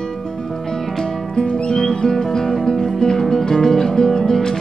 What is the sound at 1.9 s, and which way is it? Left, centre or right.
Music, centre.